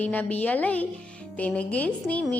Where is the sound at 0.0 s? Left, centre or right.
Left.